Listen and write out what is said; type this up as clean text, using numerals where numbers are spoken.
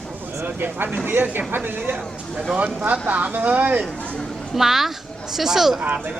เออเก็บ1,100เยอะเก็บ1,100เยอะ อย่าโดนพัดสามนะเฮ้ย มาสู้ สะอาดเลยนะ